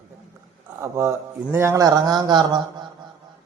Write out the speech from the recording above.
അപ്പോൾ ഇന്ന് ഞങ്ങൾ ഇറങ്ങാൻ കാരണം